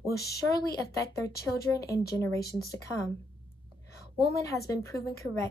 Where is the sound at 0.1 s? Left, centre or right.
Left.